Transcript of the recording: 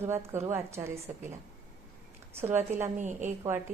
सुरुवात करू आजच्या रेसिपीला. सुरुवातीला मी एक वाटी.